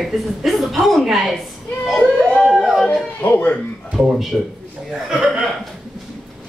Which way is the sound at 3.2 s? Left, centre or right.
Left.